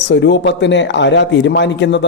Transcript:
സ്വരൂപത്തിനെ ആരാ തീരുമാനിക്കുന്നത്?